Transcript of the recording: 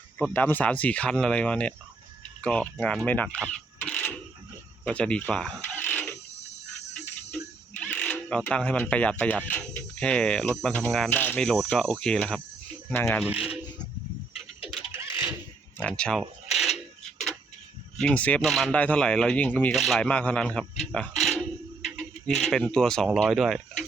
รถดำ3-4 คันอะไรมาเนี่ย ก็งานไม่หนักครับ ก็จะดีกว่า เราตั้งให้มันประหยัดประหยัด แค่รถมันทำงานได้ไม่โหลดก็โอเคแล้วครับ หน้างานแบบนี้ งานเช่า ยิ่ง save น้ำมันได้เท่าไหร่ เรายิ่งมีกำไรมากเท่านั้นครับอ่ะ ยิ่งเป็นตัว200ด้วย